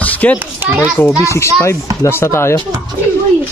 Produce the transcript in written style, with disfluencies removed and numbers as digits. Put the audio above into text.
Basket by Kobe, 6-5. Last na tayo.